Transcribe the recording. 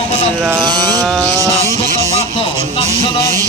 La. South Cotabato, National.